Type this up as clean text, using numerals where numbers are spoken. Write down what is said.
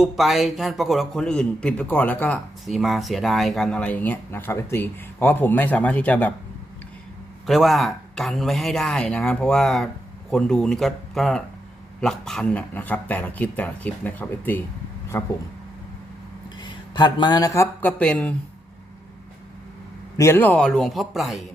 ไปท่านปรากฏว่าคนอื่นปิดไปก่อนแล้วก็สีมาเสียดายกันอะไรอย่างเงี้ยนะครับ FC เพราะว่าผมไม่สามารถที่จะแบบ เรียกว่ากันไว้ให้ได้นะครับเพราะว่าคนดูนี่ก็ หลักพันนะครับ แต่ละคลิปแต่ละคลิปนะครับ FC ครับผม ถัดมานะครับก็เป็น เหรียญหล่อหลวงพ่อไปล่